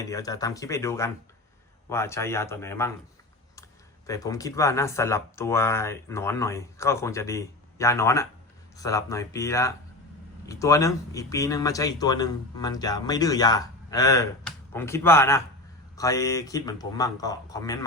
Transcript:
เดี๋ยวจะทำคลิปให้ดูกัน ว่าใช้ยาตัวไหนบ้าง แต่ผมคิดว่านะสลับตัวหนอนหน่อยก็คงจะดี ยาหนอนอะสลับหน่อยปีละ อีกตัวหนึ่งอีกปีหนึ่งมาใช้อีกตัวหนึ่งมันจะไม่ดื้อยา ผมคิดว่านะ ใครคิดเหมือนผมบ้างก็คอมเมนต์